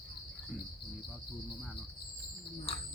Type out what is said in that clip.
วันนี้เบาตูนมามากเนาะ